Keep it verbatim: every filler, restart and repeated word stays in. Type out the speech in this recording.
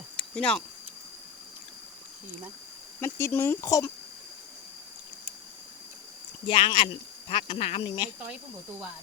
พี่น้อง ขี่มัน มันติดมือคม ยางอันผักน้ำนี่ไหม ไปต้อยพุ่นบ่ตัว.